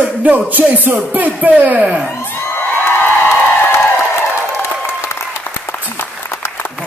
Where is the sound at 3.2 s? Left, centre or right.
Left.